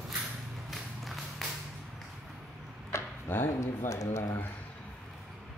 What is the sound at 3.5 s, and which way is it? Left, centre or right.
Speech, left.